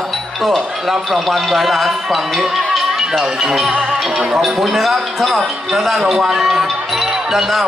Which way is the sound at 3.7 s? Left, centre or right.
Right.